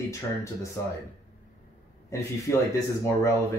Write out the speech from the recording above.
Turn to the side. And if you feel like this is more relevant